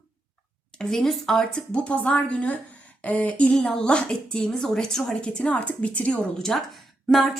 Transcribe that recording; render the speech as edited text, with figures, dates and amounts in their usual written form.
Venüs artık bu pazar günü illallah ettiğimiz o retro hareketini artık bitiriyor olacak. Merkür